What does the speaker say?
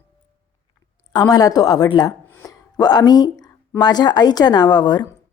आम्हाला तो आवडला व आम्ही माझ्या आईच्या नावावर.